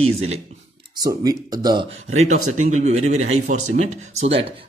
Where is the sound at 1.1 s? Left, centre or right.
Centre.